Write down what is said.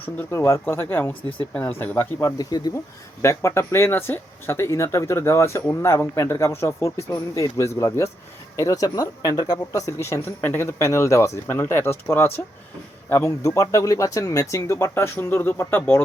সুন্দর করে ওয়ার্ক করা থাকবে এবং স্লিভসের প্যানেল থাকবে। বাকি পার্ট দেখিয়ে দিব। ব্যাক পার্টটা প্লেন আছে, সাথে ইনারটার ভিতরে দেওয়া আছে ওড়না এবং প্যান্টের কাপড় সহ 4 পিস পাবেন কিন্তু এই ড্রেসগুলো ভিউয়ার্স। এটা হচ্ছে আপনার প্যান্টের কাপড়টা, সিল্কি শ্যান্টেন প্যান্টটা কিন্তু প্যানেল দেওয়া আছে, প্যানেলটা অ্যাটাচ করা আছে। এবং দুপাট্টাগুলি পাচ্ছেন ম্যাচিং দুপাট্টা, সুন্দর দুপাট্টা, বড়।